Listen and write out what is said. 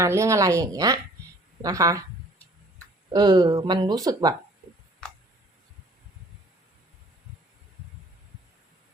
านเรื่องอะไรอย่างเงี้ย นะคะ เออ มันรู้สึกแบบ